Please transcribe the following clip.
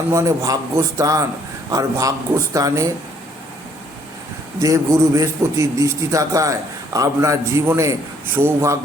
মানে ভাগ্যস্থান, আর ভাগ্যস্থানে দেবগুরু বৃহস্পতির দৃষ্টি থাকায় আপনার জীবনে সৌভাগ্য।